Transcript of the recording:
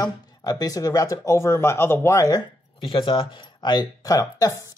I basically wrapped it over my other wire because I kind of effed.